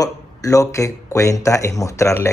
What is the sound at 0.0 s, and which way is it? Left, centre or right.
Speech, left.